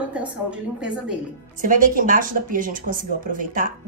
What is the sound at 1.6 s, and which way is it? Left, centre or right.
Speech, right.